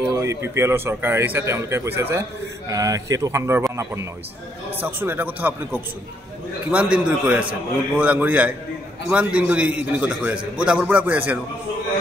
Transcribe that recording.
UPPLৰ চৰকাৰ আহিছে, তেওঁলোকে কৈছে যে সেইটো সন্দৰ্ভত আপন্ন হৈছে। চাওকচোন, এটা কথা আপুনি কওকচোন, কিমান দিন ধৰি কৈ আছে প্ৰমোদ বড়ো ডাঙৰীয়াই, কিমান দিন ধৰি এইখিনি কথা কৈ আছে? বহুত আগৰ পৰা কৈ আছে আৰু।